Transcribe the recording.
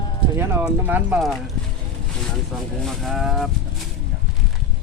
เฮียนเอาน้ำมันบ่ น้ำมันสองถุงนะครับ